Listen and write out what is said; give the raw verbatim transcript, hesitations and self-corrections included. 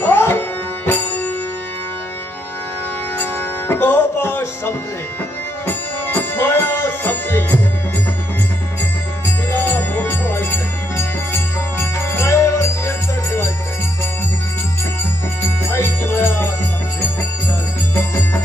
मोहपाश संपले, माया संपली. तुला मोठं व्हायचंय, मायेवर नियंत्रण ठेवायचंय. आईची माया संपली. चल.